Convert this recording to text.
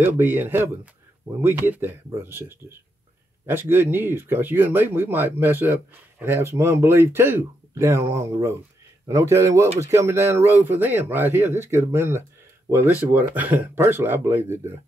They'll be in heaven when we get there, brothers and sisters. That's good news, because you and me, we might mess up and have some unbelief too down along the road. And no telling what was coming down the road for them right here. This could have been, well, this is what, personally, I believe that the